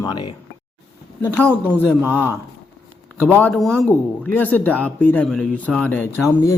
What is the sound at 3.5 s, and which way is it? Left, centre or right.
Speech, centre.